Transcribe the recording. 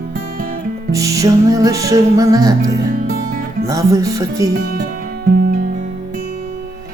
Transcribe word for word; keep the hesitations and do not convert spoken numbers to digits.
Що не лишив мене ти на висоті.